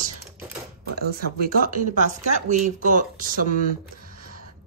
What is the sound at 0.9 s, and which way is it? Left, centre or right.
Speech, right.